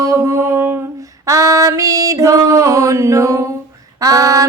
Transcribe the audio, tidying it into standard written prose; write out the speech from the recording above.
আমি ধন্য।